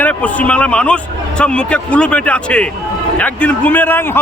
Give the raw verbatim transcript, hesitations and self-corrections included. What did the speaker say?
পশ্চিমবাংলার মানুষ সব মুখে কুলু পেটে আছে, একদিন বুমেরাং।